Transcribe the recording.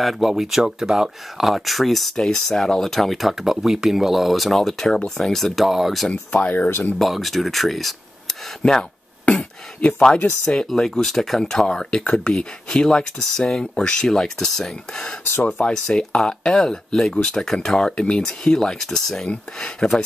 Well, we joked about trees stay sad all the time. We talked about weeping willows and all the terrible things that dogs and fires and bugs do to trees. Now, if I just say le gusta cantar, it could be he likes to sing or she likes to sing. So if I say a él le gusta cantar, it means he likes to sing. And if I